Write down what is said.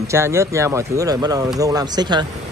Tra nhớt nha mọi thứ rồi bắt đầu vô làm xích ha.